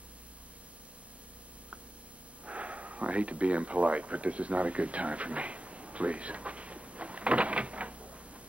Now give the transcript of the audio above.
I hate to be impolite, but this is not a good time for me. Please.